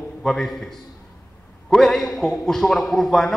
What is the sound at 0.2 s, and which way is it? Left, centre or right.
A man's voice, centre.